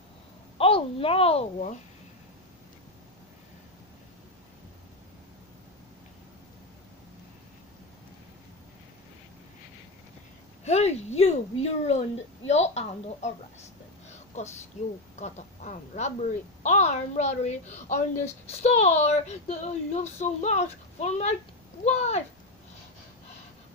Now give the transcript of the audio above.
Oh no! Hey you, you're under arrest. 'Cause you got an armed robbery on this store that I love so much for my wife.